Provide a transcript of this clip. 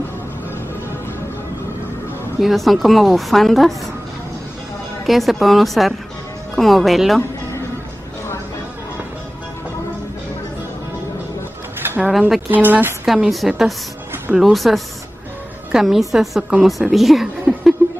Y esas son como bufandas que se pueden usar como velo. Ahora anda aquí en las camisetas, blusas, camisas o como se diga.